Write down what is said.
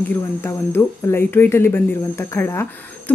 ಆಗಿರುವಂಥ ಒಂದು ಲೈಟ್ ವೆಯ್ಟಲ್ಲಿ ಬಂದಿರುವಂಥ ಕಡ.